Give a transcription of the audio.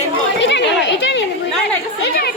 এটা নিয়ে নেবো, এটা।